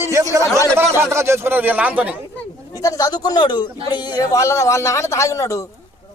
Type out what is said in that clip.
తీసుకెళ్ళి దొంగతనం సంతకం చేసుకున్నారు వీళ్ళ నాన్నతోని. ఇతను చదువుకున్నాడు. ఇప్పుడు వాళ్ళ నాన్న తాగున్నాడు.